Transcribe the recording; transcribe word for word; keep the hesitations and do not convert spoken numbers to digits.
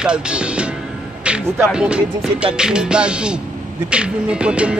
Kaltou. Ou ta montre di se kat Plis bal tou. Depi vini kote m.